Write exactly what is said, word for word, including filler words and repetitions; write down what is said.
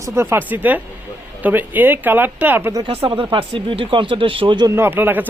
সাথে ফার্সিতে। তবে এই কালারটা আপনাদের কাছে আমাদের ফার্সি বিউটি কনসেপ্টের সৌজন্য আপনারা কাছে।